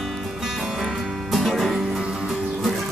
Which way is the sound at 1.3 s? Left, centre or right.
Centre.